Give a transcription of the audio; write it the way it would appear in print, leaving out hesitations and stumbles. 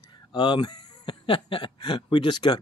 We just got